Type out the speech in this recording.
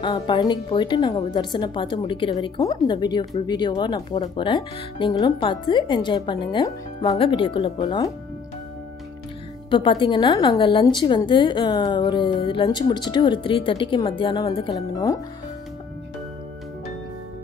பழனிக்கு போயிட்டு நாங்கள் தரிசனம் பார்த்து முடிக்கிற வரைக்கும் இந்த வீடியோ ஃபுல் வீடியோவாக நான் போட போகிறேன். நீங்களும் பார்த்து என்ஜாய் பண்ணுங்கள். வாங்க வீடியோக்குள்ளே போகலாம். இப்போ பார்த்திங்கன்னா நாங்கள் லஞ்சு வந்து ஒரு லஞ்சு முடிச்சுட்டு ஒரு 3:30க்கு மத்தியானம் வந்து கிளம்பினோம்.